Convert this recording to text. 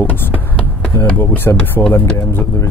But we said before them games that there is.